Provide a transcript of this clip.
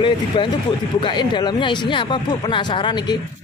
Boleh dibantu, Bu, dibukain dalamnya isinya apa, Bu? Penasaran iki.